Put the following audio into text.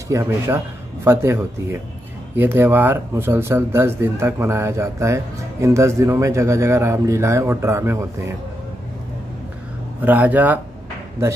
की हमेशा फतेह होती है। ये त्यौहार मुसलसल 10 दिन तक मनाया जाता है। इन 10 दिनों में जगह जगह रामलीलाएँ और ड्रामे होते हैं। राजा।